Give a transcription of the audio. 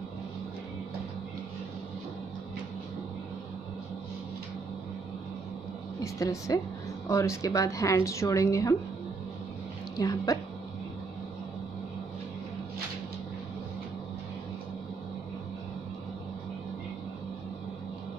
इस तरह से। और उसके बाद हैंड्स जोड़ेंगे हम यहाँ पर।